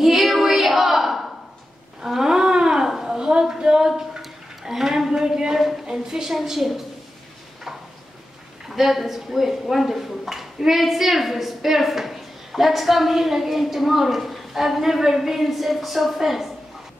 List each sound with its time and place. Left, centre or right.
0.0 s a sound: centre
3.3 s a woman's voice: centre
8.6 s a woman's voice: centre